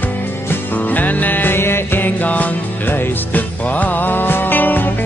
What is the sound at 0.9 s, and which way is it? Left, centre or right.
Music, left.